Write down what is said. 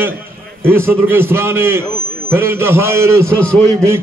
I sa druge strane Perenda Hajer sa svojim bikom.